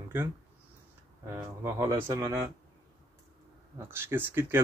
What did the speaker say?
Mumkin. Xudo xohlasa, mana qishki скидка.